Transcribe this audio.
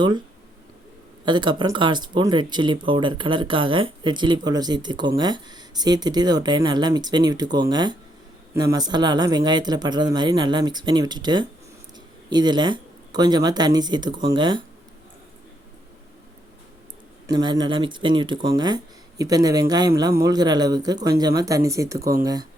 அதுக்கப்புறம் 1/4 spoon red chilli powder, கலருக்காக red chilli powder சேர்த்துக்கோங்க. சேர்த்துட்டு இதை ஒரு டைம் நல்லா மிக்ஸ் பண்ணி விட்டுக்கோங்க. இந்த மசாலாலாம் வெங்காயத்தில் படுறது மாதிரி நல்லா மிக்ஸ் பண்ணி விட்டுட்டு இதில் கொஞ்சமாக தண்ணி சேர்த்துக்கோங்க. இந்த மாதிரி நல்லா மிக்ஸ் பண்ணி விட்டுக்கோங்க. இப்போ இந்த வெங்காயம்லாம் மூழ்கிற அளவுக்கு கொஞ்சமாக தண்ணி சேர்த்துக்கோங்க.